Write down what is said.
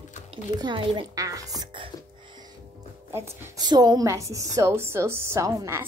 You cannot even ask. It's so messy, so, so, so messy.